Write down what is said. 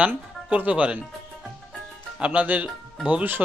করতে পারেন। আপনাদের ভবিষ্যৎ।